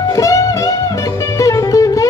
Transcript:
(no speech)